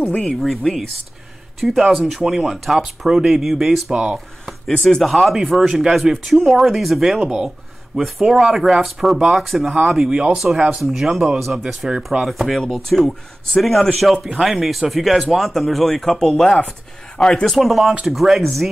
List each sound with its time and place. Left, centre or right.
0.0 s speech: centre
0.4 s speech: centre
4.8 s speech: centre
7.2 s speech: centre
8.0 s speech: centre
10.0 s speech: centre
10.3 s speech: centre
17.5 s speech: centre